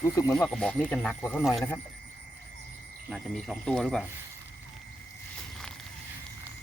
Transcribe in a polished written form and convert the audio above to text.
รู้สึกเหมือนว่ากระบอกนี้จะหนักกว่าเขาหน่อยนะครับ น่าจะมีสองตัวหรือเปล่า